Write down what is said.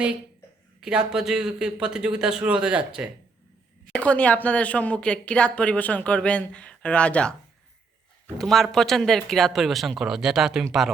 কিরাত প্রতিযোগিতা শুরু হতে যাচ্ছে। এখনই আপনাদের সম্মুখে কিরাত পরিবেশন করবেন রাজা। তোমার পছন্দের কিরাত পরিবেশন করো, যেটা তুমি পারো।